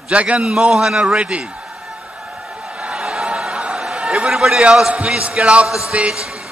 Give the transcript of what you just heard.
Jagan Mohan Reddy. Everybody else, please get off the stage.